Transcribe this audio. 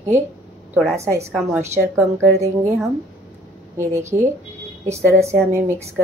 ये थोड़ा सा इसका मॉइस्चर कम कर देंगे हम। ये देखिए इस तरह से हमें मिक्स कर।